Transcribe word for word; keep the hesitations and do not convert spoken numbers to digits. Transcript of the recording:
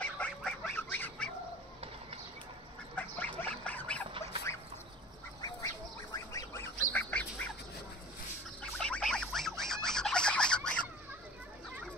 (no speech)